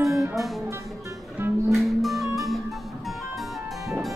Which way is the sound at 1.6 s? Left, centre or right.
Centre.